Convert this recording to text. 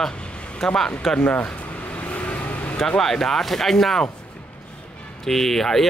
Các bạn cần các loại đá thạch anh nào thì hãy.